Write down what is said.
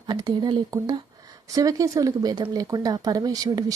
అని తేడా లేకుండా, శివకేశవులకు భేదం లేకుండా పరమేశ్వరుడు.